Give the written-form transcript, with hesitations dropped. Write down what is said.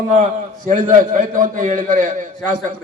ಸೆಳೆತೇವಂತ ಹೇಳಿದ್ದಾರೆ ಶಾಸಕರು.